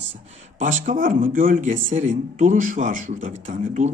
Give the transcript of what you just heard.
Başka var mı? Gölge, serin, duruş var şurada bir tane.